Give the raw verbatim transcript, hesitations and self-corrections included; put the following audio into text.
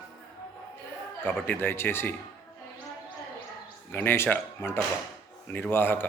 కాబట్టి దయచేసి గణేష మంటప నిర్వాహక.